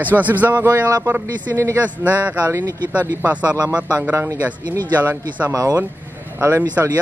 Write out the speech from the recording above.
Masih bersama gue yang lapar di sini nih guys. Nah, kali ini kita di Pasar Lama Tangerang nih guys. Ini Jalan Ki Samaun. Kalian bisa lihat.